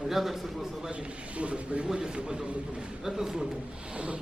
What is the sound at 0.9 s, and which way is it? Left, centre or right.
A man's voice, right.